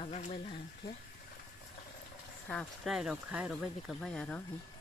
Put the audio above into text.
Chajak bai la hinkhe subscribe rok khai rw bai di ka bai aro.